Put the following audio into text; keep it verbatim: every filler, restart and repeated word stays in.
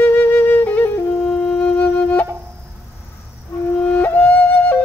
(no speech)